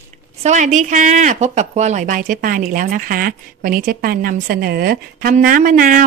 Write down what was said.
สวัสดีค่ะ พบกับครัวอร่อย by เจ๊ปานอีกแล้วนะคะ วันนี้เจ๊ปานนำเสนอทำน้ำมะนาว